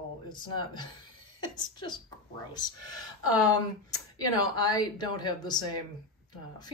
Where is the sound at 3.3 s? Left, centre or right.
Centre.